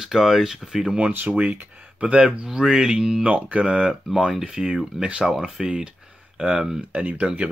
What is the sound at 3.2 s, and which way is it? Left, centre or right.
Speech, right.